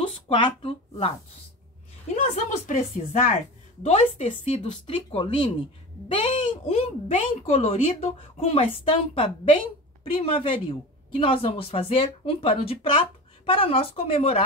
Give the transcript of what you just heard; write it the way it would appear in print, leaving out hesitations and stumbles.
Os quatro lados. E nós vamos precisar dois tecidos tricoline, um bem colorido, com uma estampa bem primaveril, que nós vamos fazer um pano de prato para nós comemorar.